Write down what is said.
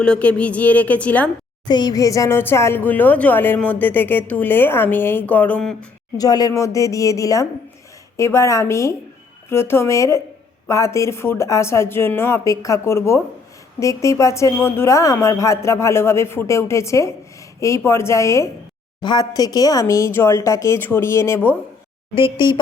গুলোকে ভিজিয়ে রেখেছিলাম, সেই ভেজানো চালগুলো জলের মধ্যে থেকে তুলে আমি এই গরম জলের মধ্যে দিয়ে দিলাম। এবার আমি প্রথমের ভাতের ফুট আসার জন্য অপেক্ষা করব। দেখতেই পাচ্ছেন বন্ধুরা, আমার ভাতটা ভালোভাবে ফুটে উঠেছে। এই পর্যায়ে ভাত থেকে আমি জলটাকে ঝরিয়ে নেব। দেখতেই।